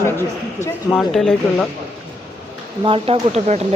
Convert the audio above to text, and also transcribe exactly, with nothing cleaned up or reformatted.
മാൾട്ടയിലേക്കുള്ള Malta കുട്ടപ്പേട്ടന്റെ.